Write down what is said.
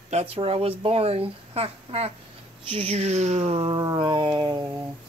That's where I was born. Ha ha.